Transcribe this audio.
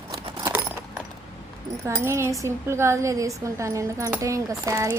ఇంకా అన్నీ నేను సింపుల్ గాజులే తీసుకుంటాను, ఎందుకంటే ఇంకా శారీ.